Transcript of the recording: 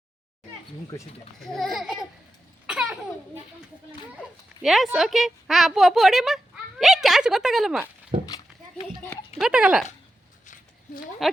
S, okay. ಹಾಂ, ಅಪ್ಪು, ಅಪ್ಪು, ಹೊಡಿಯಮ್ಮ. ಏ, catch ಗೊತ್ತಾಗಲ್ಲಮ್ಮ, ಗೊತ್ತಾಗಲ್ಲ.